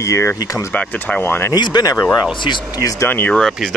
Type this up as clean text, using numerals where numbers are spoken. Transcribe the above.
Year he comes back to Taiwan, and he's been everywhere else. He's done Europe, he's